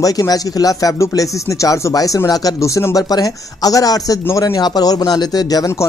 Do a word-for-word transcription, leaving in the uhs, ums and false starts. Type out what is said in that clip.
मुंबई के मैच के खिलाफ Faf du Plessis ने चार सौ बाईस रन बनाकर दूसरे नंबर पर हैं। अगर आठ से नौ रन यहां पर और बना लेते हैं डेवन।